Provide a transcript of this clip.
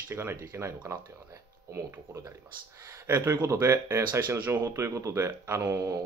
していかないといけないのかなっていうのはね、思うところであります。ということで、最新の情報ということで、